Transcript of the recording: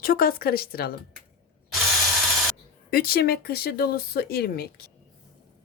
Çok az karıştıralım. 3 yemek kaşığı dolusu irmik.